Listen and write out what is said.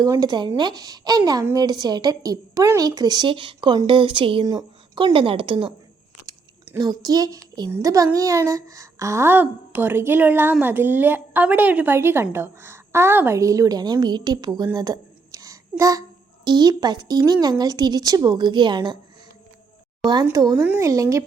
അതുകൊണ്ട് തന്നെ എന്റെ അമ്മയുടെ ചേട്ടൻ ഇപ്പോഴും ഈ കൃഷി കൊണ്ട് ചെയ്യുന്നു, കൊണ്ട് നടത്തുന്നു. നോക്കിയേ, എന്ത് ഭംഗിയാണ്. ആ പുറകിലുള്ള ആ മതിലിൽ അവിടെ ഒരു വഴി കണ്ടോ? ആ വഴിയിലൂടെയാണ് ഞാൻ വീട്ടിൽ പോകുന്നത്. ദാ ഇനി ഞങ്ങൾ തിരിച്ചു പോകുകയാണ്. പോകാൻ തോന്നുന്നില്ലെങ്കിൽ.